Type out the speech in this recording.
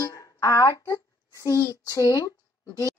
8, C 6, D.